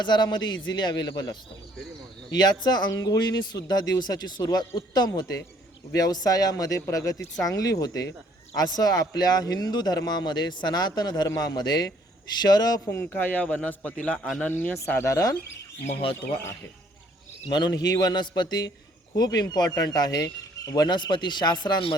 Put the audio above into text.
बाजारामध्ये easily available असतो. याचं अंघोळीने सुद्धा दिवसाची सुरुवात उत्तम होते, व्यवसायामध्ये प्रगती चांगली होते. असं आपल्या हिंदू धर्मामध्ये, सनातन धर्मामध्ये शरफुंखा या वनस्पतीला अनन्यसाधारण महत्त्व आहे. म्हणून ही वनस्पती खूप इम्पॉर्टंट आहे वनस्पती शास्त्रांमध्ये.